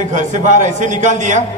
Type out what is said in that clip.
घर से बाहर ऐसे निकाल दिया।